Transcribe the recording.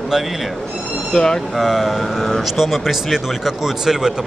Обновили. Так. Что мы преследовали, какую цель в этом